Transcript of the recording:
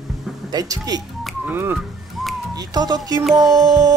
大チキ。うん。いただきまー。